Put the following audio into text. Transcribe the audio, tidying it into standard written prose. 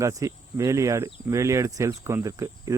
தென்காசி வேலியாடு சேல்ஸ்க்கு வந்திருக்கு. இது.